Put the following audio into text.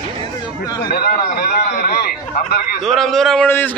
దూరం దూరం ఉండి తీసుకో.